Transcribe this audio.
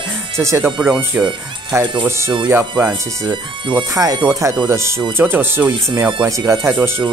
这些都不容许有太多失误，要不然其实如果太多太多的失误，久久失误一次没有关系，可是太多失误。